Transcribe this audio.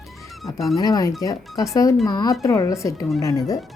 അപ്പോൾ അങ്ങനെ വാങ്ങിച്ച കസവിൽ മാത്രമുള്ള സെറ്റ് മുണ്ടാണിത്.